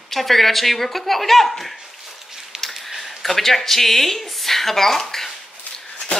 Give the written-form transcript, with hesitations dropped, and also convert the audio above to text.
So I figured I'd show you real quick what we got. Colby Jack cheese, a block.